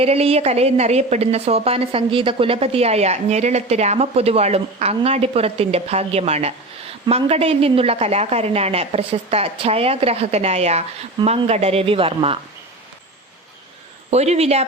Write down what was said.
കേരളീയ കലയെന്നറിയപ്പെടുന്ന സോപാന സംഗീത കുലപതിയായ ഞെരളത്ത് രാമപ്പൊതുവാളും അങ്ങാടിപ്പുറത്തിന്റെ ഭാഗ്യമാണ്. മങ്കടയിൽ നിന്നുള്ള കലാകാരനാണ് പ്രശസ്ത ഛായാഗ്രാഹകനായ മങ്കട രവിവർമ്മ. ഒരു വില.